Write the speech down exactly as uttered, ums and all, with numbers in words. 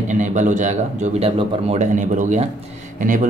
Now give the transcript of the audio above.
Enable हो जाएगा, जो भी डेवलपर मोड है इनेबल हो गया। इनेबल।